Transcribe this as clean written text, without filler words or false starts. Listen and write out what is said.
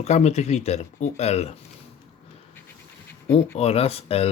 Szukamy tych liter U, L. U oraz L.